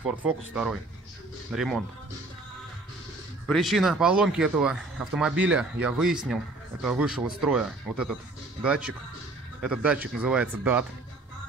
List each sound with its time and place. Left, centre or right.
1.5 s speech: centre
3.4 s speech: centre